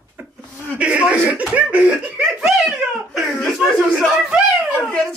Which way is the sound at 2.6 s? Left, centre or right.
Centre.